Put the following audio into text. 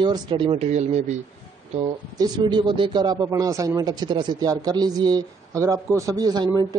और study material में भी। तो इस वीडियो को देखकर आप अपना असाइनमेंट अच्छी तरह से तैयार कर लीजिए। अगर आपको सभी असाइनमेंट।